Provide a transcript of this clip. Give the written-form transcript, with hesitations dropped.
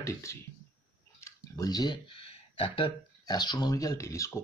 33 বলছে একটা astronomical telescope.